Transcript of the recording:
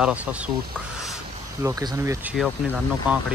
सा suit, location भी अच्छी है। अपनी धानों कहाँ खड़ी।